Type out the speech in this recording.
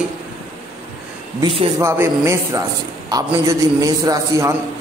বিশেষভাবে মেষ রাশি, আপনি যদি মেষ রাশি হন,